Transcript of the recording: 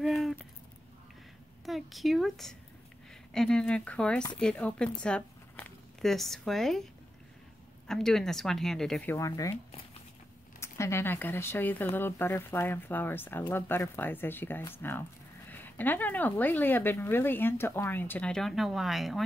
Around. Isn't that cute? And then of course it opens up this way. I'm doing this one-handed if you're wondering. And then I got to show you the little butterfly and flowers. I love butterflies, as you guys know. And I don't know, lately I've been really into orange, and I don't know why.